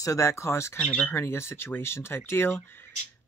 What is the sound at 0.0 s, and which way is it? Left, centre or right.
Speech, left.